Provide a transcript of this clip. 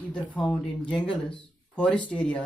Either found in jungles, forest areas.